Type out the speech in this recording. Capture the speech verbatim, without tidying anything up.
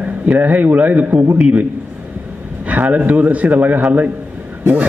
Ilaahay walaayada kuugu dhiibay xaaladooda sida laga hadlay. Ma.